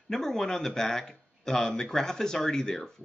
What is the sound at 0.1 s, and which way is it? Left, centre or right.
Speech, centre.